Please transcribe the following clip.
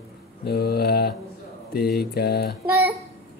2, 3.